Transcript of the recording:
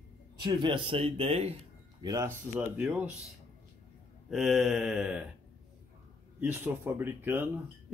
Tive essa ideia, graças a Deus, estou fabricando.